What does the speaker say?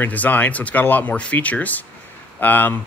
In design, so it's got a lot more features.